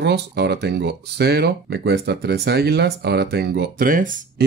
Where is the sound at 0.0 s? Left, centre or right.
Right.